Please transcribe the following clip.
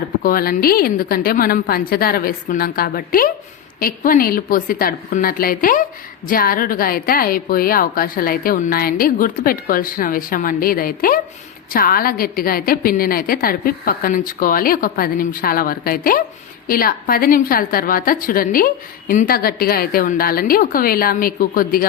తడుపుకోవాలండి. ఎందుకంటే మనం పంచదార వేసుకున్నాం కాబట్టి ఎక్కువ నీళ్లు పోసి తడుపుకున్నట్లయితే జారుడుగా అయితే అయిపోయే అవకాశాలు అయితే ఉన్నాయండి. గుర్తుపెట్టుకోవాల్సిన విషయం అండి ఇదైతే. చాలా గట్టిగా అయితే పిండిని అయితే తడిపి పక్కనుంచుకోవాలి ఒక 10 నిమిషాల వరకు అయితే. ఇలా 10 నిమిషాల తర్వాత చూడండి ఇంత గట్టిగా అయితే ఉండాలండి. ఒకవేళ మీకు కొద్దిగా